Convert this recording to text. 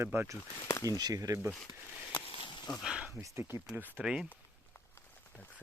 Бачу інші гриби. Опа, ось такі +3. Так.